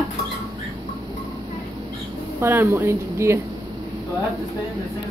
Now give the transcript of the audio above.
Hold on, mo gear. Do I have to stay in the same